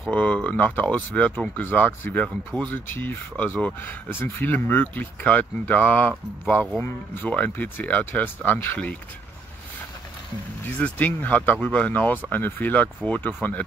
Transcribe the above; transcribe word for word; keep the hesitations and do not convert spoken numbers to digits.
Nach der Auswertung gesagt, sie wären positiv. Also es sind viele Möglichkeiten da, warum so ein P C R-Test anschlägt. Dieses Ding hat darüber hinaus eine Fehlerquote von